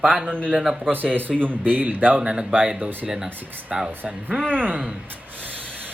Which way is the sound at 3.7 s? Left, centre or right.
Centre.